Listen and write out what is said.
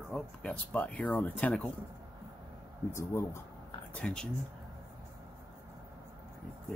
Oh, got a spot here on the tentacle. Needs a little attention. Right.